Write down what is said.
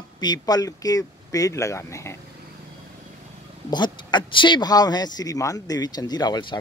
People के पेड़ लगाने हैं। बहुत अच्छे भाव हैं श्रीमान देवीचंद जी रावल साहब।